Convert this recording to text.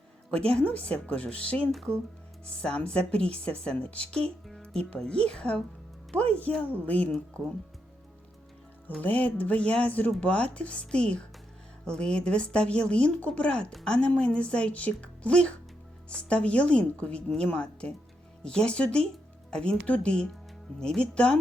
Одягнувся в кожушинку, сам запрігся в саночки і поїхав по ялинку. Ледве я зрубати встиг, ледве став ялинку брат, а на мене зайчик плих, став ялинку віднімати. Я сюди, а він туди. Не віддам.